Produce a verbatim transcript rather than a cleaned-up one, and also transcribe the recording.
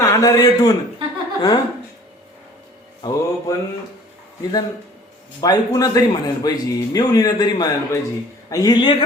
आणा रेटून हं? अहो, पण निदान बायकोना तरी म्हणायला पाहिजे, मेवणीनं तरी म्हणायला पाहिजे आणि हे लेकर.